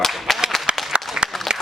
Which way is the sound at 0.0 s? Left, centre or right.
Centre.